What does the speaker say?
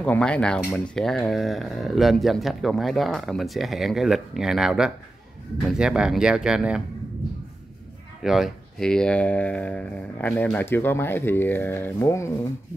Con máy nào mình sẽ lên danh sách con máy đó, mình sẽ hẹn cái lịch ngày nào đó mình sẽ bàn giao cho anh em. Rồi thì anh em nào chưa có máy thì muốn.